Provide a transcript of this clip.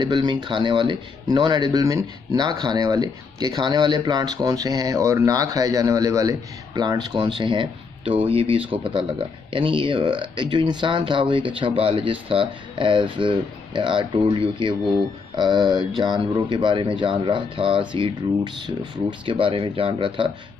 Edible mean खाने वाले, non edible mean ना खाने वाले, कि खाने वाले प्लांट्स कौन से हैं और ना खाए जाने वाले प्लांट्स कौन से हैं, तो ये भी इसको पता लगा। यानी ये जो इंसान था वो एक अच्छा बायोलॉजिस्ट था, as I told you कि वो जानवरों के बारे में जान रहा था, seed, roots, fruits के बारे में जान रहा था।